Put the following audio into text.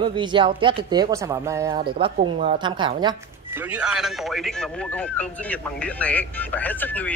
Video test thực tế của sản phẩm này để các bác cùng tham khảo nhé. Nếu như ai đang có ý định mà mua cái hộp cơm giữ nhiệt bằng điện này ấy, thì phải hết sức lưu ý.